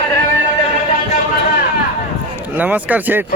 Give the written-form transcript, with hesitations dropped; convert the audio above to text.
नमस्कार शेठ.